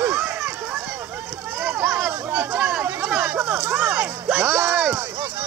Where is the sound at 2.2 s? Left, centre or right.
Right.